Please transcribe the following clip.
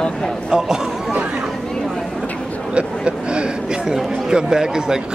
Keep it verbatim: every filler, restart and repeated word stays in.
Oh. Come back, it's like.